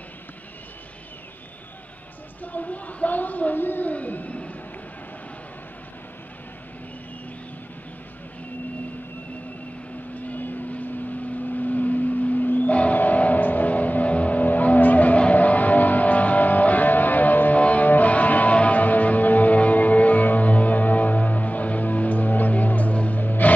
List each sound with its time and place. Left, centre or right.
2.4 s speech: left
3.9 s a sound: left
10.1 s vehicle: left
11.5 s music: left